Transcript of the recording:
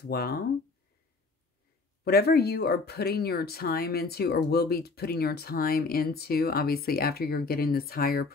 Well. Whatever you are putting your time into or will be putting your time into, obviously after you're getting this higher